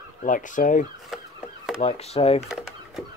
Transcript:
Like so, like so.